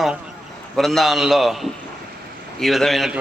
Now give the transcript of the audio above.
బృందావనంలో ఈ విధమైనటువంటి.